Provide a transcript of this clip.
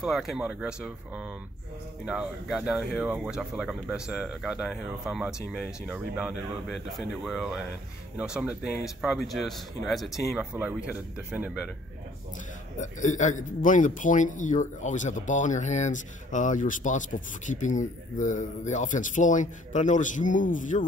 I feel like I came out aggressive. I got downhill, which I feel like I'm the best at. I got downhill, found my teammates, rebounded a little bit, defended well, and some of the things probably just, as a team, I feel like we could have defended better. Running the point, you always have the ball in your hands. You're responsible for keeping the offense flowing. But I noticed you move. You're